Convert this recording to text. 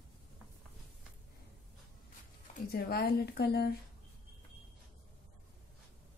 इधर violet colour.